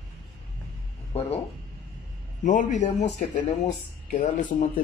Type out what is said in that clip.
¿De acuerdo? No olvidemos que tenemos que darle su mantenimiento.